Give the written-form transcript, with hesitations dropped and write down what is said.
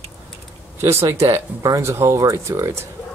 Just like that, burns a hole right through it.